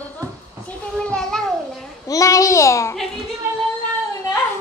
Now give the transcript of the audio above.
दीदी मैं लल्ला हूँ ना? नहीं है। दीदी मैं लल्ला हूँ ना।